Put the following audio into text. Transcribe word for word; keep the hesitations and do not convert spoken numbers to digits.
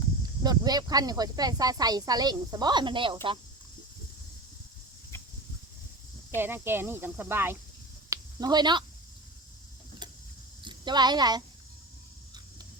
รถเวฟคันนี่ข่อยจะไปใส่ใส่ซาเล้งสบายมันแล้วซะ แกนั่นแกนี่จังสบาย เนาะเฮ้ยเนาะ จะว่าอะไร